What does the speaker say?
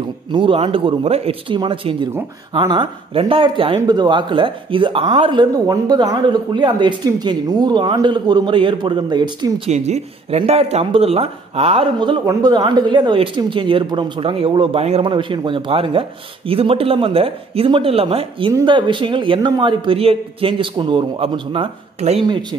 இருக்கும். 100 ஆண்டுக்கு ஒரு முறை எக்ஸ்ட்ரீமான சேஞ்ச் இருக்கும். ஆனால் 2050 வாக்கில் இது 6லேருந்து 9 ஆண்டுகளுக்குள்ளேயே அந்த எக்ஸ்ட்ரீம் சேஞ்ச், 100 ஆண்டுகளுக்கு ஒரு முறை ஏற்படுகிற அந்த எக்ஸ்ட்ரீம் சேஞ்ச் 2050லாம் 6 முதல் 9 ஆண்டுகளே அந்த எக்ஸ்ட்ரீம் சேஞ்ச் ஏற்படும் சொல்கிறாங்க. எவ்வளோ பயங்கரமான விஷயம்னு கொஞ்சம் பாருங்க. இது மட்டும் இல்லாமல் இந்த விஷயங்கள் என்ன மாதிரி பெரிய சேஞ்சஸ் கொண்டு வரும் அப்படின்னு சொன்னால் கிளைமேட் சேஞ்ச்.